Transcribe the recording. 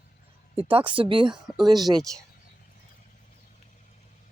І так собі лежить.